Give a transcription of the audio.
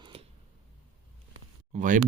Vibe.